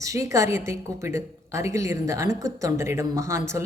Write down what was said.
ஸ்ரீகாரியத்தை கூப்பிடு. அருகில் இருந்த அணுக்குத் தொண்டரிடம் மகான் சொல்ல.